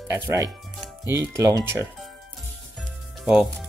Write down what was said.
That's right. Y Clauncher. Oh.